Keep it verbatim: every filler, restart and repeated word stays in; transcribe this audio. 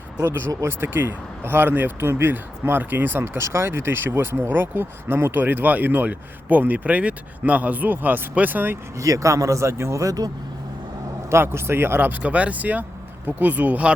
Продажу ось такий гарний автомобіль марки Nissan Qashqai дві тисячі восьмого року на моторі два і нуль, повний привід, на газу, газ вписаний, є камера заднього виду. Також це є арабська версія. По кузову гарно.